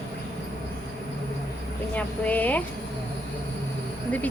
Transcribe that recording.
കുഞ്ഞാപ്പുവേ, ഇത്.